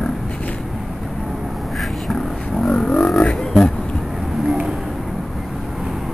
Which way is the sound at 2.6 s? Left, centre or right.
Centre.